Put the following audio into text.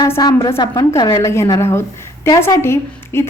असा आमरस आपण करायला घेणार आहोत. त्यासाठी इथे